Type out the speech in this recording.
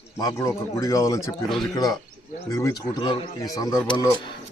మాకు కూడా ఒక గుడి కావాలని చెప్పి ఈరోజు ఇక్కడ నిర్మించుకుంటున్నారు. ఈ సందర్భంలో